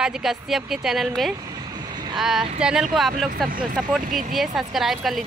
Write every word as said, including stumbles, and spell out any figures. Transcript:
राज कश्यप के चैनल में। आ, चैनल को आप लोग सब सपोर्ट कीजिए, सब्सक्राइब कर लीजिए।